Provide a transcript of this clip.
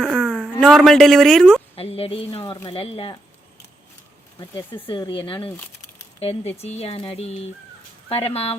Normal delivery ആയിരുന്നു? അല്ലടി, normal അല്ല, മറ്റേ സിസേറിയനാണ്. എന്ത് ചെയ്യാനടി, പരമാവധി.